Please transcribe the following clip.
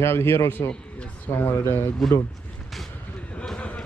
Have here also. So அவங்களோட godown.